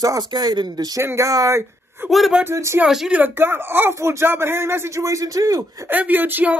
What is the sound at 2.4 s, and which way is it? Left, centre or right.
Speech, right.